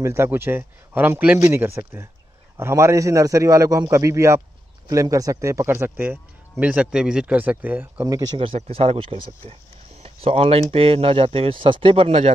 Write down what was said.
मिलता कुछ है और हम क्लेम भी नहीं कर सकते हैं। और हमारे जैसे नर्सरी वाले को हम कभी भी आप क्लेम कर सकते हैं, पकड़ सकते हैं, मिल सकते हैं, विजिट कर सकते हैं, कम्युनिकेशन कर सकते हैं, सारा कुछ कर सकते हैं। सो ऑनलाइन पे ना जाते हुए, सस्ते पर ना जाते।